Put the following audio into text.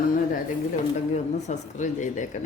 ആരെങ്കിലും ഉണ്ടെങ്കിൽ ഒന്ന് സബ്സ്ക്രൈബ് ചെയ്തേക്കണം.